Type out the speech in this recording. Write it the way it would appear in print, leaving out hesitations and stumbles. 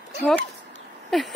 Hop.